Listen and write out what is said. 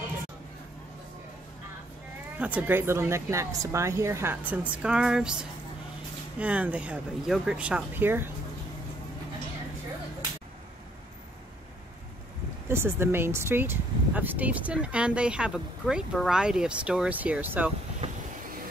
Lots of great little knickknacks to buy here, hats and scarves. And they have a yogurt shop here. This is the main street of Steveston, and they have a great variety of stores here. So